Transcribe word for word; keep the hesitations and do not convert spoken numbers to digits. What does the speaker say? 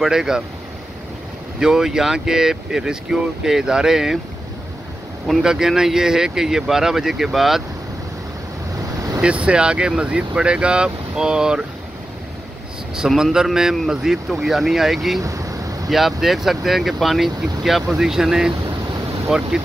बढ़ेगा। जो यहाँ के रेस्क्यू के इदारे हैं, उनका कहना ये है कि ये बारह बजे के बाद इससे आगे मज़ीद बढ़ेगा और समंदर में मज़ीद तुग़यानी आएगी। ये आप देख सकते हैं कि पानी की क्या पोजीशन है और कितनी।